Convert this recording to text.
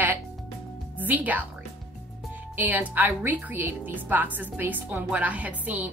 At Z Gallerie. And I recreated these boxes based on what I had seen.